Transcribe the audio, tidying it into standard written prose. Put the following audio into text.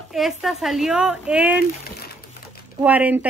Esta salió en 40.